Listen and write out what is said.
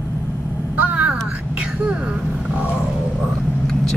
Oh, come on. Good.